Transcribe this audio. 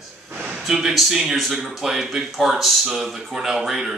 Two big seniors that are going to play big parts of the Cornell Raiders.